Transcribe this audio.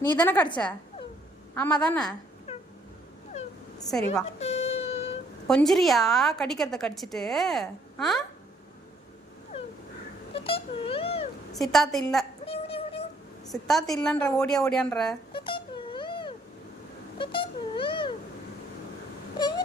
நீ தானே கடிச்ச? ஆமாம் தானே? சரி வா. கொஞ்சிரியா கடிக்கிறத கடிச்சிட்டு? ஆ, சித்தாத்து இல்லை, சித்தாத்து இல்லைன்ற, ஓடியா ஓடியான்ற.